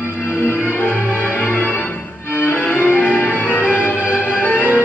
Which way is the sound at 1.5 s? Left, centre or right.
Left.